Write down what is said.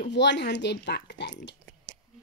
One-handed backbend.